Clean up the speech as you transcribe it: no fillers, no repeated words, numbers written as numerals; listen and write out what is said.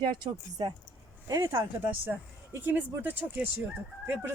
Yer çok güzel. Evet arkadaşlar, ikimiz burada çok yaşıyorduk ve burası